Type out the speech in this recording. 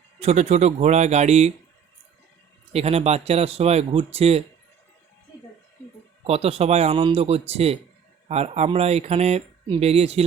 ছোট ছোট ঘোড়া গাড়ি, এখানে বাচ্চারা সবাই ঘুরছে, কত সবাই আনন্দ করছে। আর আমরা এখানে বেরিয়েছিলাম।